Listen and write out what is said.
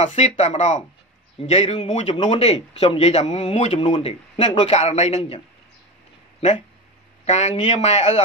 អាស៊ីតតែម្ដង។ និយាយរឿងមួយចំនួនទេ ខ្ញុំនិយាយតែមួយចំនួនទេ នឹងដោយករណីហ្នឹងអញ្ចឹងណា ការងារម៉ែឪ។